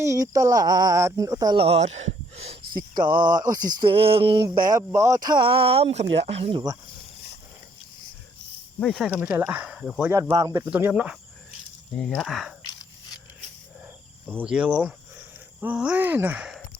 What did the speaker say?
ตลาดตลอด สิกอดโอ้สิเซิงแบบบ่ถามคำเนี้ยยังอยู่ปะ ไม่ใช่ครับไม่ใช่ละเดี๋ยวขออนุญาตวางเบ็ดไปตรงนี้ครับเนาะ นี่ฮะ โอเคครับผม โอ้ยนะ